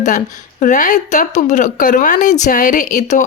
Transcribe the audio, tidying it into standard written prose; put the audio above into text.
રાય તપ કરવાને જાય રે, એ તો.